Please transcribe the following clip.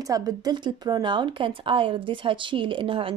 بدلت ال pronoun، كانت I رديتها she لأنه.